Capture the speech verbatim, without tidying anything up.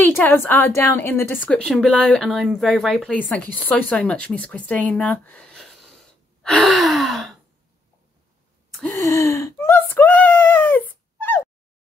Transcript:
Details are down in the description below, and I'm very, very pleased. Thank you so, so much, Miss Christina. More squares!